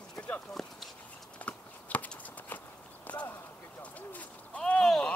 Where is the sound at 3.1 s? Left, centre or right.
Centre.